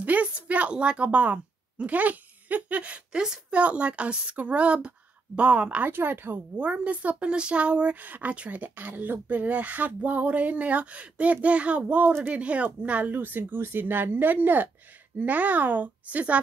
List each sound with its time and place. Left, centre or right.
0.0 s a woman's voice: right
6.5 s speech: right
12.1 s speech: right
12.4 s speech: right